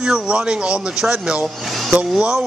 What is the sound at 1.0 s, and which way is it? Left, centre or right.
Speech, centre.